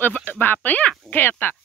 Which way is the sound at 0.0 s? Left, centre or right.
Left.